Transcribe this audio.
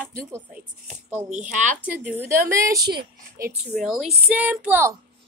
Duplicates. But we have to do the mission. It's really simple.